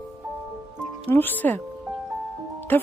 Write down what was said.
Ну все.